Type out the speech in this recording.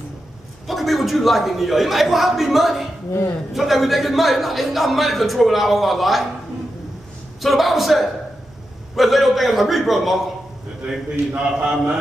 What could be what you like in the earth? It might have to be money. Yeah. Sometimes we think it's money. It's not money controlling our life. So the Bible says, well, lay those things I read, Brother Mark. That they please not our mind.